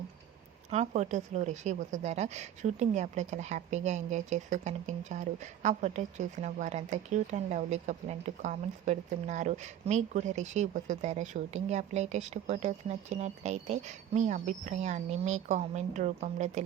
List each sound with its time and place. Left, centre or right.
0.7 s a woman's voice: right